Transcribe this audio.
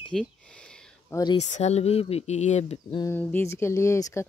थी और इस साल भी ये बीज के लिए इसका।